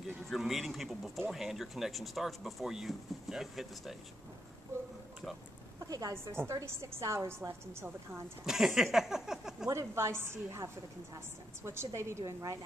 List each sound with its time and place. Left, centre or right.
0.3 s speech: centre
5.9 s a woman's voice: right
6.3 s a woman's voice: right
8.5 s speech: centre
9.7 s a woman's voice: right